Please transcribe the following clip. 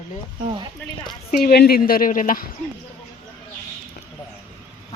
ಸೀಬೆಹಣ್ಣು ತಿಂದವ್ರು ಇವರೆಲ್ಲ.